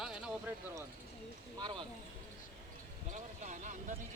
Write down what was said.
એને ઓપરેટ કરવાનું, મારવાનું, બરાબર? એટલે આના અંદરની.